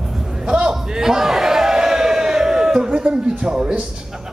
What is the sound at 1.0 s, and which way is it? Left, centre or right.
Crowd, centre.